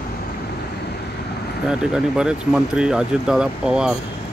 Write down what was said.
या ठिकाणी बरेच मंत्री अजितदादा पवार.